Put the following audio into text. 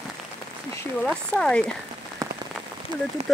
Si scivola assai, quello è tutto.